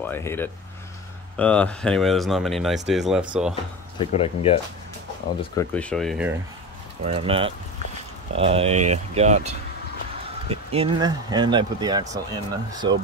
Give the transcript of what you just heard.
I hate it. Anyway, there's not many nice days left, so I'll take what I can get. I'll just quickly show you here where I'm at. I got it in and I put the axle in, so.